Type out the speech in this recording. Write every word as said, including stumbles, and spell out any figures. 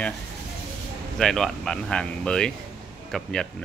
Giai đoạn bán hàng mới cập nhật.